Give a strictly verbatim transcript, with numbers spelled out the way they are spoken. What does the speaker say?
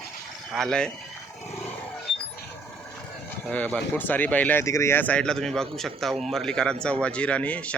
आलाय. अ, भरपूर सारी बैलं आहे तिकडे. या साईडला तुम्ही बघू शकता उंबरलीकरांचा वजीर आणि.